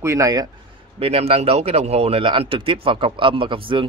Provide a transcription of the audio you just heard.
Quy này á, bên em đang đấu cái đồng hồ này là ăn trực tiếp vào cọc âm và cọc dương.